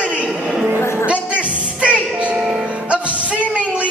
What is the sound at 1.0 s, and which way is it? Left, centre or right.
Music, right.